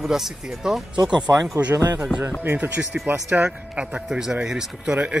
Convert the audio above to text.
Budú asi tieto. Celkom fajn, kožené, takže nie je to čistý plasťák a takto vyzerá ihrisko, ktoré